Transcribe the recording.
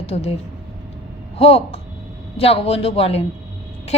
তোদের। হোক, জগবন্ধু বলেন।